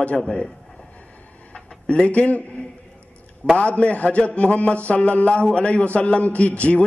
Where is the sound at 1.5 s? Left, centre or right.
Left.